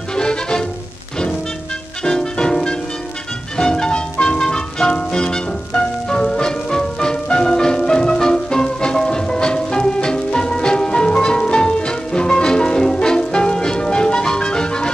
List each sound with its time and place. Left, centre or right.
0.1 s music: centre
2.0 s music: centre